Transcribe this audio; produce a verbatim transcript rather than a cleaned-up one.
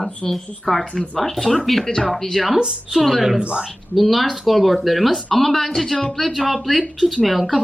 Sonsuz kartımız var. Sorup birlikte cevaplayacağımız sorularımız var. Bunlar scoreboardlarımız. Ama bence cevaplayıp cevaplayıp tutmayalım.